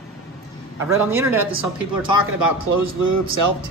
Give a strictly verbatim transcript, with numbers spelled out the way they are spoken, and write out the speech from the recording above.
I've read on the internet that some people are talking about closed loop, self.